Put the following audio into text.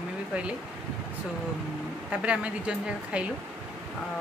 ବି କହିଲେ। ସୋ ତାପରେ ଆମେ ଦୁଇ ଜଣ ଯାକ ଖାଇଲୁ।